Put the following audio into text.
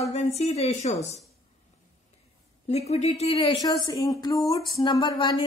Solvency ratios. Liquidity ratios includes number 1.